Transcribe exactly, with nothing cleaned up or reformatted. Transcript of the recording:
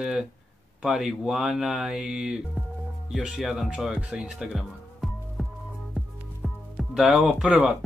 Par iguana i još jedan čovek sa Instagrama. Da je ovo prva.